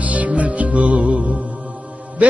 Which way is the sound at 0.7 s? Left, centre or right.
Right.